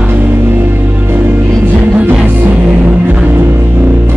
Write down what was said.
Fingendo di essere un altro.